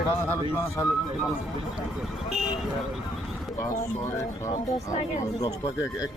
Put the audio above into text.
5, 6, 7, 8, 9, 10টাকৈ এক।